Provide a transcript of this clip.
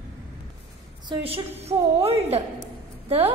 So you should fold the